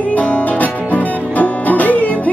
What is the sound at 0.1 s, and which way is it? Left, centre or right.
Music, left.